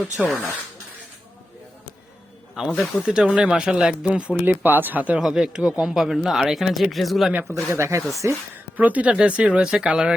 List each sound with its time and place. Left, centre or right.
0.2 s speech: centre
2.7 s speech: centre
3.1 s speech: centre
4.4 s speech: right
5.2 s speech: centre
7.5 s speech: right
8.7 s speech: right